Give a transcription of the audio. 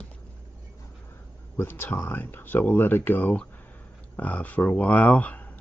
with time. So we'll let it go for a while.